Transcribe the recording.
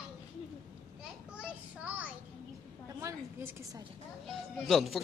Нормальный детский садик. Да, ну.